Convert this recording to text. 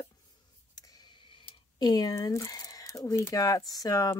And we got some